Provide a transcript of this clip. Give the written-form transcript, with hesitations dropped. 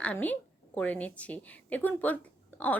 আমি করে নিচ্ছি। দেখুন,